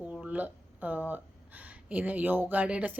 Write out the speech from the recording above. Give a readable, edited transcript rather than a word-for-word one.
സ്കൂളിൽ ഇത് യോഗ ഡേയുടെ.